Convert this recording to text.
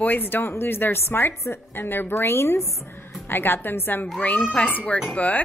Boys don't lose their smarts and their brains. I got them some BrainQuest workbook.